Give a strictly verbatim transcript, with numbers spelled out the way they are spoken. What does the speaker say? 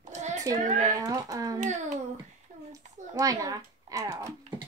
Two, though. Um, No, it was so why not at all?